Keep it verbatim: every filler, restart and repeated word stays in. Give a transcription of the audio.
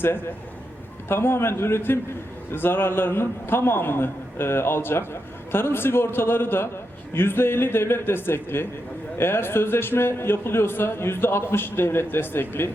Ise tamamen üretim zararlarının tamamını e, alacak. Tarım sigortaları da yüzde elli devlet destekli. Eğer sözleşme yapılıyorsa yüzde altmış devlet destekli.